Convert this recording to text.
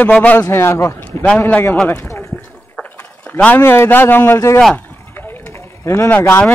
बबाल छ यहाँको, दामी लाग्यो मलाई, दामी है दा जङ्गल चाहिँ क्या। हेर्नु न घामै।